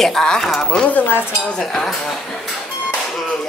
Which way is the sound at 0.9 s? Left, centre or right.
Left.